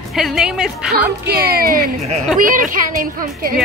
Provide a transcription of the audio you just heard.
His name is Pumpkin. Pumpkin. We had a cat named Pumpkin.